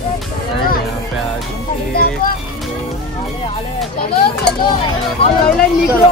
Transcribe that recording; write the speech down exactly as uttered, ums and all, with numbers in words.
Right, यहाँ पे आज एक दो तीन और यहाँ।